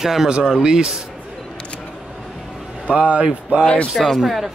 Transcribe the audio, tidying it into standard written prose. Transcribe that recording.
Cameras are at least five something.